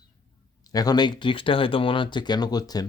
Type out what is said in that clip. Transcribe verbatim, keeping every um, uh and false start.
এখন এই ট্রিক্সটা হয়তো মনে হচ্ছে কেন করছেন।